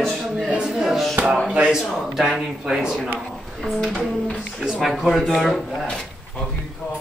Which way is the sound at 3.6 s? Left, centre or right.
Centre.